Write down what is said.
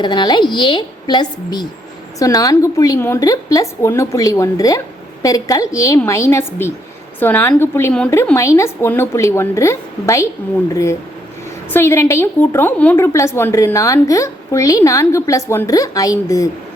அப்படிங்கிறதுனால ஏ plus B. So 4.3 plus 1.1 பெருக்கல் ஏ minus B. So 4.3 minus 1.1 by 3. So இது ரெண்டையும் கூட்டுறோம். 3 ப்ளஸ் 1 4 புள்ளி 4 ப்ளஸ் 1 5.